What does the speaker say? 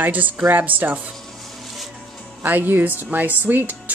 I just grabbed stuff. I used my sweet